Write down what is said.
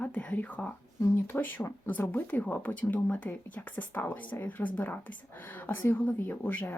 Гріха. Не то, що зробити його, а потім думати, як це сталося, і розбиратися. А в своїй голові вже.